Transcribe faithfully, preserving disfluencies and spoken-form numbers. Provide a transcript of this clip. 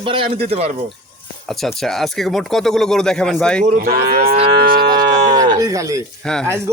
আমি দিতে পারবো। আচ্ছা আচ্ছা, আজকে মোট কতগুলো গরু দেখাবেন ভাই? গরু তো আছে ছাব্বিশ সাতাশটা খালি। হ্যাঁ। আজ।